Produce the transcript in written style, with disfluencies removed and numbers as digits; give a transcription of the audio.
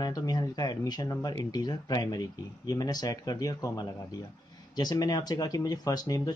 तो मैं यहाँ लिखा admission number integer primary key, ये मैंने सेट कर दिया और कॉमा लगा दिया। जैसे मैंने आपसे कहा कि मुझे फर्स्ट नेम दो।